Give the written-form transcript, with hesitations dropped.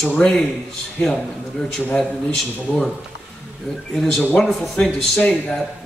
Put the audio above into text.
To raise him in the nurture and admonition of the Lord. It is a wonderful thing to say that.